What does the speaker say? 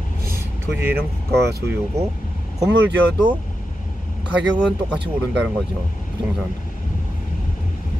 토지는 국가 소유고 건물 지어도 가격은 똑같이 오른다는 거죠. 부동산.